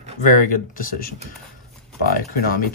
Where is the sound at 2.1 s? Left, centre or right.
Left.